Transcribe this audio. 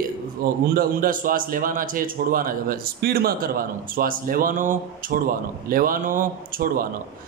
ઊંડા ઊંડા શ્વાસ લેવાના છે, છોડવાના છે. હવે સ્પીડમાં કરવાનું, શ્વાસ લેવાનો, છોડવાનો, લેવાનો, છોડવાનો.